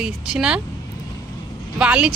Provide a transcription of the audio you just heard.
ఇచ్చిన వాళ్ళు.